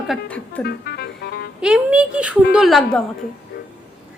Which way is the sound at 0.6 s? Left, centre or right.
Left.